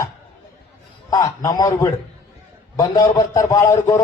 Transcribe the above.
ಹಾ, ನಮ್ಮವ್ರು ಬಿಡು, ಬಂದವ್ರು ಬರ್ತಾರ, ಬಾಳ ಅವ್ರಿಗೆ ಗೌರವ.